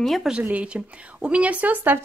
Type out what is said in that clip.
Не пожалеете. У меня все. Ставьте